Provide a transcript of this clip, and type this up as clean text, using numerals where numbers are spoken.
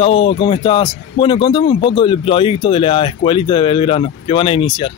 Gustavo, ¿cómo estás? Bueno, contame un poco del proyecto de la escuelita de Belgrano que van a iniciar.